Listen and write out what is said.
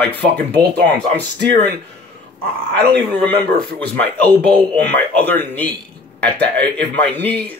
Like fucking both arms. I'm steering. I don't even remember if it was my elbow or my other knee. At that, if my knee